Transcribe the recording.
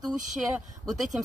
Присущая вот этим.